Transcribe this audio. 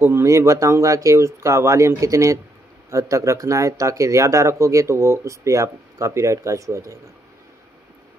मैं बताऊंगा कि उसका वॉल्यूम कितने हद तक रखना है, ताकि ज़्यादा रखोगे तो वो उस पर आप कॉपीराइट का इशू आ जाएगा।